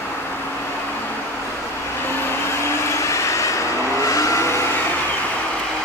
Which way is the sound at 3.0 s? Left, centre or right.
Left.